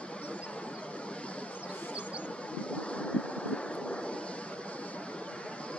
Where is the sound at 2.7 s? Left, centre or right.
Left.